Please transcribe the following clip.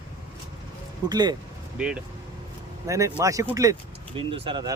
कुठले? बीड. नाही नाही, मासे कुठले आहेत? बिंदुसरा.